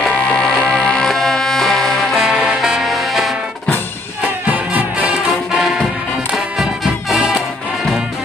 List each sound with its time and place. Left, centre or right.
0.0 s music: centre
2.1 s music: centre
4.5 s music: right
5.0 s music: centre